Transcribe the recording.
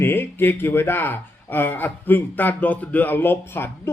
န့ၣ် ကဲက့ၤဝဲဒၣ် အသုးတၢ်ဒီသဒၢအလီၢ်ဖးဒိၣ်